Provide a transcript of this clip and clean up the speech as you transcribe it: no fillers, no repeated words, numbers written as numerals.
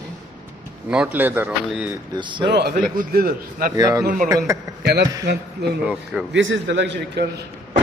Not leather, only this. No, a very good leather, not normal one. Yeah, not normal. Okay. This is the luxury car.